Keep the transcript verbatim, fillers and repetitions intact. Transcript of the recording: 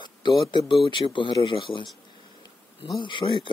Хто тебе учив по гаражах лазить? Ну, що я.